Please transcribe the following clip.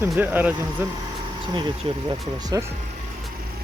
Şimdi aracımızın içine geçiyoruz arkadaşlar.